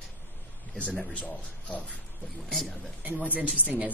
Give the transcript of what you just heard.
is the net result of what you want to see out of it. And what's interesting is